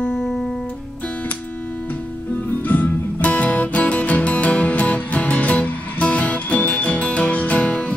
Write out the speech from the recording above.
(no speech)